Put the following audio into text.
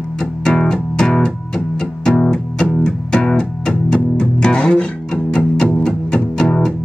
(no speech)